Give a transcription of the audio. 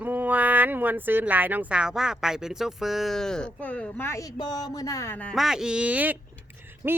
ม่วนม่วนซื่นหลาย น้องสาวพาไปเป็นโชเฟอร์ โชเฟอร์มาอีกบ่มื้อหน้านะ มาอีก มี